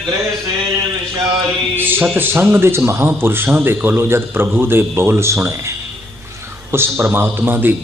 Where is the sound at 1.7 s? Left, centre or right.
Right.